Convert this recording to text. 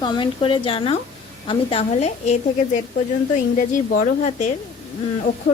Comment করে জানাও। আমি তাহলে এ থেকে জেড পর্যন্ত ইংরেজির বড় হাতের অক্ষর।